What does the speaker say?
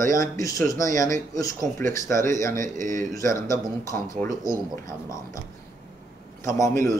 Yəni bir sözlə, yəni öz kompleksləri, yəni üzərində bunun kontrolu olmur həmin anda. Tamamilə.